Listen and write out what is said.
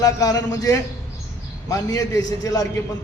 कारण म्हणजे माननीय देशाचे लाडके.